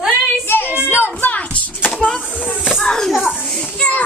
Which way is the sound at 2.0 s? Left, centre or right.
Centre.